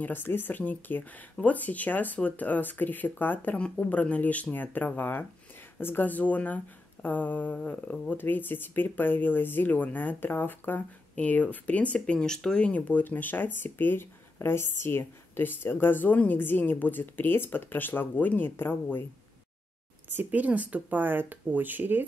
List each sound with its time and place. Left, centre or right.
0.0 s speech: left
3.5 s speech: left
6.0 s speech: left
11.1 s speech: left; by 12.6 s centre
12.6 s speech: left
20.1 s speech: right
21.0 s speech: right